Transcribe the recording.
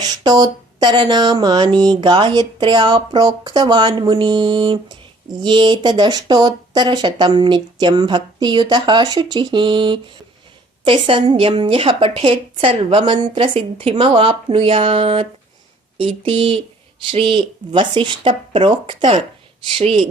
अष्टोत्तरनामानि गायत्र्या प्रोक्तवान् मुनि। एतदष्टोत्तरशतं नित्यं भक्तियुतः शुचिः। त्रिसन्ध्यं यः पठेत् सर्वमन्त्रसिद्धिमवाप्नुयात्। इति श्री वसिष्ठप्रोक्त श्री।